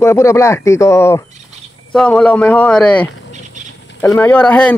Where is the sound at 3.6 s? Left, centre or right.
Right.